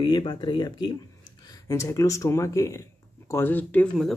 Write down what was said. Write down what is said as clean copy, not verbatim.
ये बात रही आपकी एनसाइक्लोस्टोमा के कॉजेटिव मतलब।